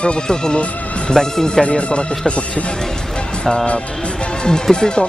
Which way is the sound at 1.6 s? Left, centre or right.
Left.